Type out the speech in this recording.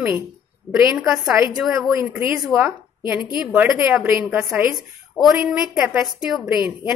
में ब्रेन का साइज जो है वो इंक्रीज हुआ, यानी कि बढ़ गया ब्रेन का साइज, और इनमें capacity of brain.